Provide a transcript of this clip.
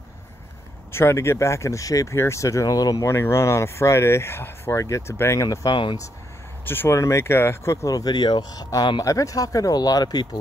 Trying to get back into shape here, so doing a little morning run on a Friday before I get to banging the phones. Just wanted to make a quick little video. I've been talking to a lot of people.